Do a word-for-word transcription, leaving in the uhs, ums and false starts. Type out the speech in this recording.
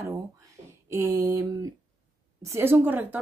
Eh, es un corrector.